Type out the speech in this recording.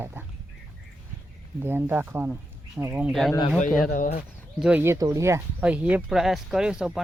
ધ્યાન રાખવાનું. હવે ઊંઘાય નહીં, શું કે જોઈએ તોડી. એ પ્રયાસ કર્યો છે પણ.